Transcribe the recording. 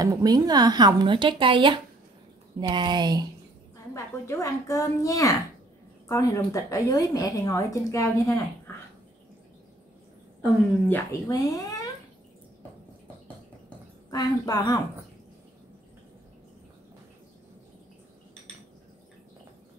Một miếng hồng nữa, trái cây á. Này, ông bà cô chú ăn cơm nha. Con thì lùm tịch ở dưới, mẹ thì ngồi ở trên cao như thế này. Dậy quá. Có ăn bò không?